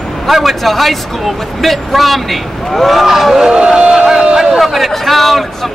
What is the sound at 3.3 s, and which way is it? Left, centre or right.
A man's voice, centre.